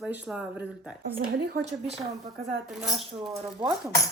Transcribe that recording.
Вийшла в результаті. А взагалі хочу більше вам показати нашу роботу.